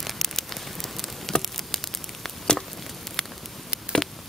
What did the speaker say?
(no speech)